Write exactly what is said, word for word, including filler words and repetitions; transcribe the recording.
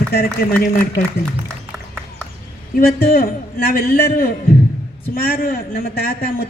ಸರ್ಕಾರಕ್ಕೆ ಮನವಿ ಮಾಡ್ಕೊಳ್ತೀನಿ. ಇವತ್ತು ನಾವೆಲ್ಲರೂ ಸುಮಾರು ನಮ್ಮ ತಾತ.